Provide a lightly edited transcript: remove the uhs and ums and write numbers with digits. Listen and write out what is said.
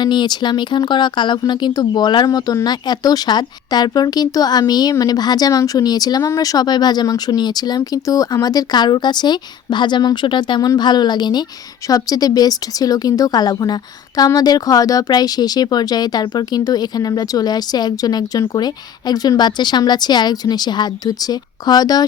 নিয়েছিলাম। এখানকার কালাভুনা কিন্তু বলার মতন না, এত স্বাদ। তারপর কিন্তু আমি মানে ভাজা মাংস নিয়েছিলাম, আমরা সবাই ভাজা মাংস নিয়েছিলাম, কিন্তু আমাদের কারোর কাছেই ভাজা মাংসটা তেমন ভালো লাগেনি। সবচেয়ে বেস্ট ছিল কিন্তু কালাভুনা। তো আমাদের খাওয়া দাওয়া প্রায় শেষের পর্যায়ে। তারপর কিন্তু এখানে আমরা চলে আসছি একজন একজন করে, একজন বাচ্চা সামলাচ্ছে, আরেকজন এসে হাত ধুচ্ছে। খাওয়া দাওয়া।